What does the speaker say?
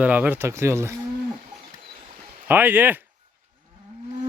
Beraber takılıyorlar. Haydi.